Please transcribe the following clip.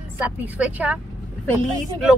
Satisfecha, feliz. Lo